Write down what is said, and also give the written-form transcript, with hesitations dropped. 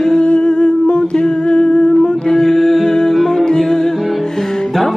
Mon Dieu, mon Dieu, mon Dieu. Dans